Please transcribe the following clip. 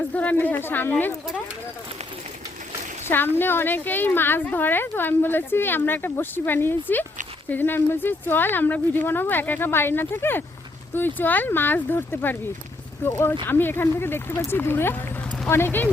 মাছ ধরার নেশা। সামনে সামনে অনেকেই মাছ ধরে, তো আমি বলেছি আমরা একটা বড়শি বানিয়েছি, সেই জন্য আমি বলছি চল আমরা ভিডিও বানাবো, একা একা বাড়ি না থেকে তুই চল মাছ ধরতে পারবি। তো আমি এখান থেকে দেখতে পাচ্ছি দূরে অনেকেই।